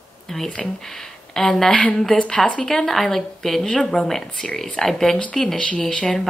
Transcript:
Amazing. And then this past weekend, I like binged a romance series. I binged The Initiation.